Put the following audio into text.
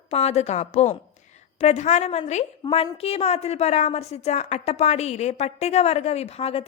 പാതുകാപ്പോം. പ്രധാനമന്ത്രി മൻ കി ബാത്തിൽ പരാമർശിച്ച അട്ടപ്പാടിയിലെ പട്ടികവർഗ വിഭാഗത്തിൽ.